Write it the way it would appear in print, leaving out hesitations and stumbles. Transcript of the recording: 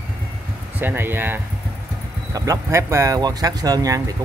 Xe này cặp lốc thép quan sát sơn nha thì cũng.